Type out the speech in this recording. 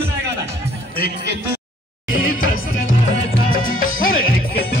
गाना। एक तू। अरे एक।